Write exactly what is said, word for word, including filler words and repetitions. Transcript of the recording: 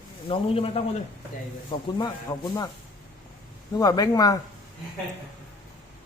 น้องนุ้งจะมาตั้งมาเลย ขอบคุณมาก ขอบคุณมาก นึกว่าแบงค์มา